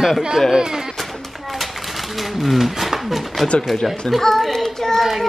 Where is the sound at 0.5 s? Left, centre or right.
Centre.